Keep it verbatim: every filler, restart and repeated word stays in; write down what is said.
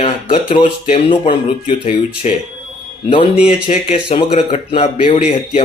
ગત રોજ તેમનું પણ મૃત્યુ થયું છે. નોંધનીય છે કે સમગ્ર ઘટના બેવડી હત્યા.